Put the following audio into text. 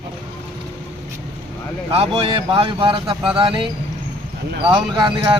కాబోయే భావి భారత ప్రధాని రాహుల్ గాంధీ గారి.